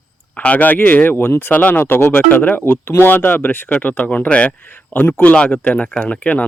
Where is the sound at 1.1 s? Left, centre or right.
Left.